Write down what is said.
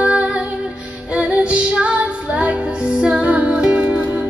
And it shines like the sun.